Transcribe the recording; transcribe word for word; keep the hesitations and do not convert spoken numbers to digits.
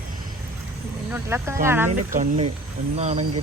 ഇതിനുള്ളിലൊക്കെ ഒന്ന് കാണാൻ കണ്ണിന് കണ്ണ് ഒന്നാണെങ്കിൽ.